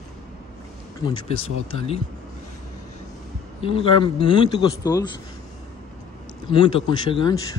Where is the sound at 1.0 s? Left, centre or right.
Centre.